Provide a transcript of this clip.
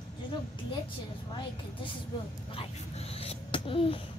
There's no glitches, right? Because this is real life.